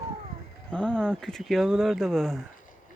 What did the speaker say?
Aa, küçük yavrular da var.